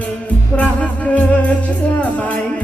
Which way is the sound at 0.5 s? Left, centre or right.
Left.